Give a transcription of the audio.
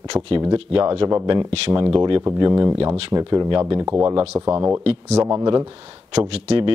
Çok iyi bilir. Ya acaba ben işimi hani doğru yapabiliyor muyum, yanlış mı yapıyorum, ya beni kovarlarsa falan. O ilk zamanların çok ciddi bir